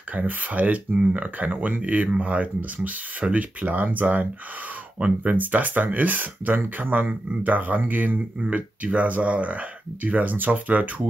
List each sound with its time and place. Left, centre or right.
0.1 s speech: right